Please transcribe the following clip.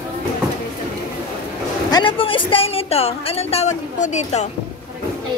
Ano pong isda ito? Anong tawag po dito? Ay,